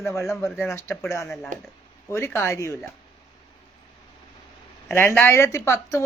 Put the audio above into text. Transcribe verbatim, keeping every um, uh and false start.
വെള്ളം വെറുതെ നഷ്ടപ്പെടുക എന്നല്ലാണ്ട് ഒരു കാര്യവുമില്ല. രണ്ടായിരത്തി പത്ത്.